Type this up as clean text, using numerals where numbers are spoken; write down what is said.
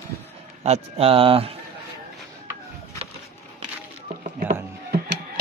At yan.